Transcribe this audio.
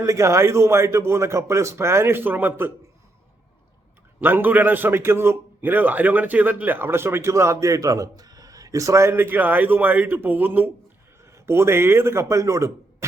ആയുധവുമായിട്ട് പോകുന്ന കപ്പൽ സ്പാനിഷ് തുറമുഖത്ത് നങ്കൂരിടാൻ ശ്രമിക്കുന്നതും ഇങ്ങനെ ആരും അങ്ങനെ ചെയ്തിട്ടില്ല. അവിടെ ശ്രമിക്കുന്നത് ആദ്യമായിട്ടാണ്. ഇസ്രായേലിലേക്ക് ആയുധവുമായിട്ട് പോകുന്ന ഏത് കപ്പലിനോടും